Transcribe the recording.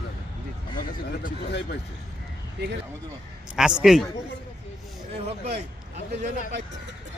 আমার কাছে কোথায় পাইছে? আমাদের আজকেই।